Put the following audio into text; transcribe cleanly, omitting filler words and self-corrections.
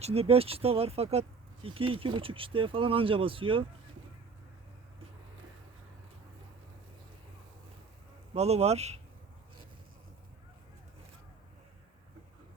İçinde 5 çıta var fakat 2-2,5 çıtaya falan anca basıyor. Balı var.